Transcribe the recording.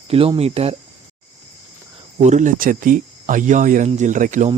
Kilometre 1,05,000 சில்லறை.